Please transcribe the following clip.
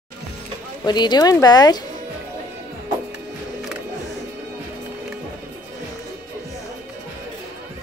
What are you doing, bud?